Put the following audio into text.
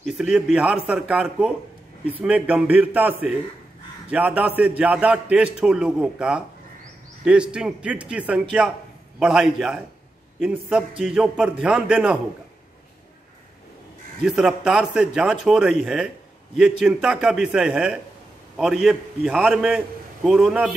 इसलिए बिहार सरकार को इसमें गंभीरता से ज़्यादा से ज़्यादा टेस्ट हो लोगों का, टेस्टिंग किट की संख्या बढ़ाई जाए, इन सब चीज़ों पर ध्यान देना होगा। जिस रफ्तार से जांच हो रही है ये चिंता का विषय है और ये बिहार में कोरोना।